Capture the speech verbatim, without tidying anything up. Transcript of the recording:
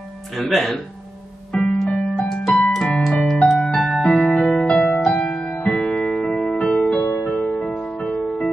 And then.